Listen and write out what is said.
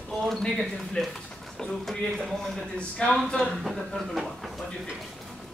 or negative left to create a moment that is counter to the purple one? What do you think?